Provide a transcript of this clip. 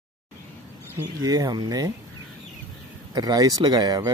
ये हमने राइस लगाया हुआ है।